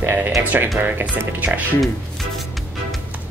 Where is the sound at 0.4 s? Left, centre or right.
Right.